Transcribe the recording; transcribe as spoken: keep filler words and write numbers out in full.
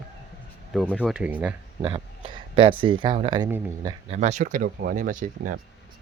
ดูไม่ทั่วถึงนะนะครับแปดสี่เก้านะอันนี้ไม่มีนะนะมาชุดกระดูกหัวนี่มาเช็คนะครับ